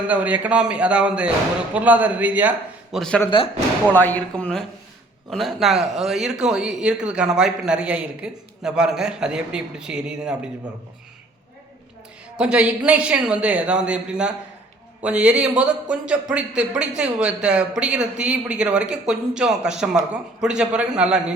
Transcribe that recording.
ஒரு எக்கனாமி, அதாவது வந்து ஒரு பொருளாதார ரீதியாக ஒரு சிறந்த கோலாக இருக்கும்னு ஒன்று நான் இருக்கிறதுக்கான வாய்ப்பு நிறையா இருக்குது. இந்த பாருங்கள், அது எப்படி பிடிச்சி எரியுதுன்னு அப்படின்னு பார்ப்போம். கொஞ்சம் இக்னைஷன் வந்து அதாவது வந்து எப்படின்னா, கொஞ்சம் எரியும் போது கொஞ்சம் பிடித்து பிடித்து பிடிக்கிற தீ பிடிக்கிற வரைக்கும் கொஞ்சம் கஷ்டமாக இருக்கும். பிடிச்ச பிறகு நல்லா.